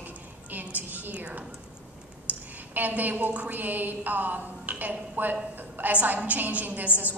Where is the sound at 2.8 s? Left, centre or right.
Right.